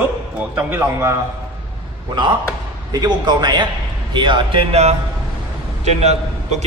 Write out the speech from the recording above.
Của trong cái lòng của nó. Thì cái bồn cầu này á thì trên tôi.